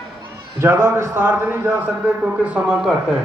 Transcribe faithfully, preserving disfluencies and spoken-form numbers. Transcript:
زیادہ وستار چ نہیں جا سکدے کیونکہ سماں گھٹ ہے۔